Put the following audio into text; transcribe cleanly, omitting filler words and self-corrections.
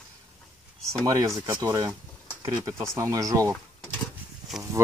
Саморезы, которые крепят основной желоб в